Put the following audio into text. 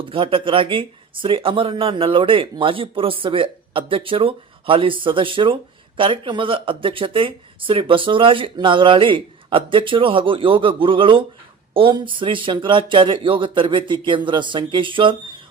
ಉದ್ಘಾಟಕರಾಗಿ ಶ್ರೀ ಅಮರಣ್ಣ ನಲ್ಲವಡೆ, ಮಾಜಿ ಪುರಸಭೆ ಅಧ್ಯಕ್ಷರು, ಹಾಲಿ ಸದಸ್ಯರು. ಕಾರ್ಯಕ್ರಮದ ಅಧ್ಯಕ್ಷತೆ ಶ್ರೀ ಬಸವರಾಜ್ ನಾಗರಾಳಿ, ಅಧ್ಯಕ್ಷರು ಹಾಗೂ ಯೋಗ ಗುರುಗಳು, ಓಂ ಶ್ರೀ ಶಂಕರಾಚಾರ್ಯ ಯೋಗ ತರಬೇತಿ ಕೇಂದ್ರ, ಸಂಕೇಶ್ವರ್.